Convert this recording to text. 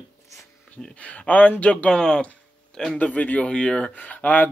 I'm just gonna end the video here. I